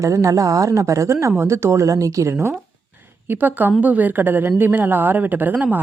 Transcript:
நல்லா ஆறின பிறகு நம்ம வந்து தோலெல்லாம் நீக்கிடணும். இப்போ கம்பு வேர்க்கடலை ரெண்டையுமே நல்லா ஆற விட்ட பிறகு நம்ம